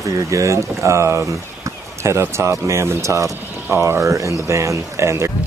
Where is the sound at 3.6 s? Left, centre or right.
Right.